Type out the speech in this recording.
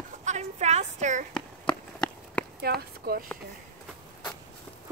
I'm faster. Я скорше.